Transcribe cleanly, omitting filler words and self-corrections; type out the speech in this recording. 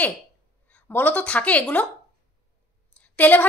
বলো তো, থাকে এগুলো? তেলে।